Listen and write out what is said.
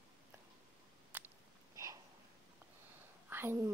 I'm.